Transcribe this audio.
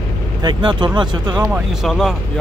Tekne turuna çıktık ama inşallah.